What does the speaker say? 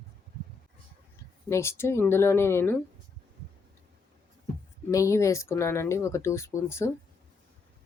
Next ఇందులోనే నేను నెయ్యి వేసుకున్నానండి, ఒక 2 స్పూన్స్.